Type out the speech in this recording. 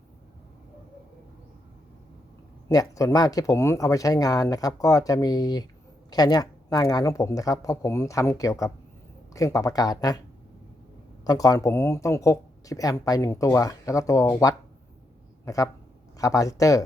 เนี่ยส่วนมากที่ผมเอาไปใช้งานนะครับ ก็จะมีแค่เนี้ยหน้างานของผมนะครับ เพราะผมทำเกี่ยวกับ เครื่องปรับอากาศนะ ตอนก่อนผมต้องพกชิปแอมไป1ตัว แล้วก็ตัววัด นะครับ capacitor